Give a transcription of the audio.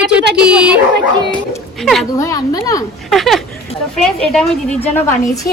চুটকি। দাদু ভাই আনবে না? তো ফ্রেন্ডস, এটা আমি দিদির জন্য বানিয়েছি।